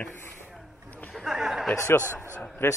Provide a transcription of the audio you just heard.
Precioso, precioso.